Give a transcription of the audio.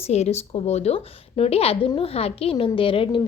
ಸೇರಿಸ್ಕೋಬೋದು. ನೋಡಿ, ಅದನ್ನು ಹಾಕಿ ಇನ್ನೊಂದು 2 ನಿಮಿಷ.